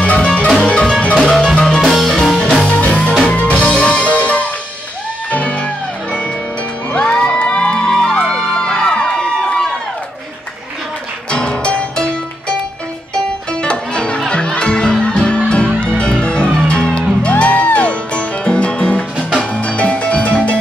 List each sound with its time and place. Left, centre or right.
0.0 s music: left; by 2.6 s centre
2.6 s music: left
6.9 s music: centre
11.2 s music: centre